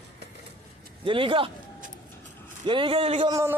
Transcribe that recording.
ജലീക്ക ജലീക്ക ജലീക്ക, വന്നു.